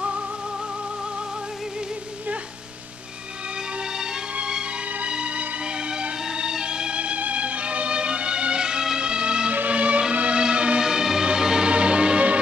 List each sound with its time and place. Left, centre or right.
3.9 s music: right
5.0 s music: right
7.3 s music: right
9.7 s music: right
10.3 s music: right
10.8 s music: centre
11.7 s music: right